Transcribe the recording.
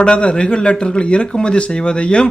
ரெகுலேட்டர்கள் இறக்குமதி செய்வதையும்.